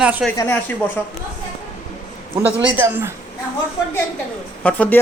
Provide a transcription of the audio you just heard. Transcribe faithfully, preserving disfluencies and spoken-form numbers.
আসো, এখানে আসি, বসো। কোনটা তুলে দিতাম? হটপট দিয়ে। হটপট দিয়ে।